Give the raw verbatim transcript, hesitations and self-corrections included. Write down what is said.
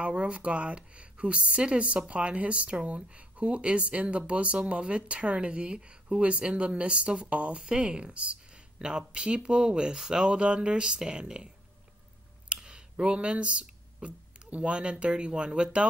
Of God, who sitteth upon his throne, who is in the bosom of eternity, who is in the midst of all things. Now, people without understanding. Romans one and thirty-one. Without